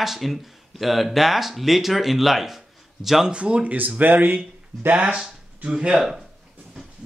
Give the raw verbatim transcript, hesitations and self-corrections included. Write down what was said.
In uh, dash later in life. Junk food is very dash to health.